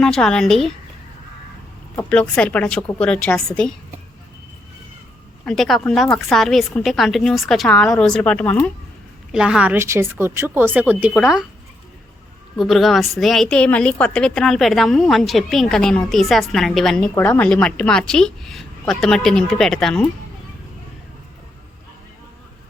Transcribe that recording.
చాలండి, పప్పులోకి సరిపడా చుక్కకూర వచ్చేస్తుంది. అంతేకాకుండా ఒకసారి వేసుకుంటే కంటిన్యూస్గా చాలా రోజుల పాటు మనం ఇలా హార్వెస్ట్ చేసుకోవచ్చు. కోసే కొద్దీ కూడా గుబురుగా వస్తుంది. అయితే మళ్ళీ కొత్త విత్తనాలు పెడదాము అని చెప్పి ఇంకా నేను తీసేస్తున్నానండి ఇవన్నీ కూడా. మళ్ళీ మట్టి మార్చి కొత్త మట్టి నింపి పెడతాను.